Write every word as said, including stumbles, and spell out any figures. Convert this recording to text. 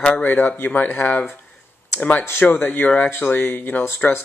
Heart rate up, you might have, it might show that you're actually, you know, stressed.